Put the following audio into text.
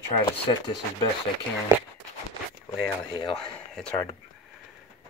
Try to set this as best I can. Well, hell, it's hard to.